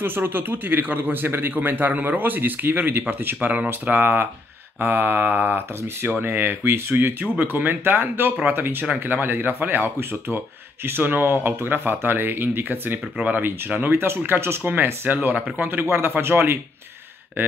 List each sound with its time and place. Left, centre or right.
0.0 s a man's voice: right
7.3 s a man's voice: right
13.2 s speech: right
13.7 s a man's voice: right